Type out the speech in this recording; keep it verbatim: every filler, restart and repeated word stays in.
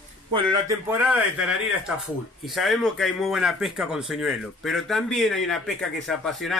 Bueno, la temporada de tararira está full y sabemos que hay muy buena pesca con señuelo, pero también hay una pesca que es apasionante.